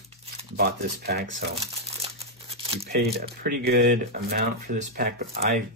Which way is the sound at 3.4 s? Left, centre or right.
Right.